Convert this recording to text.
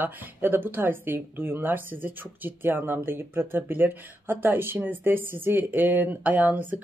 Ya da bu tarz duyumlar sizi çok ciddi anlamda yıpratabilir. Hatta işinizde sizi ayağınızı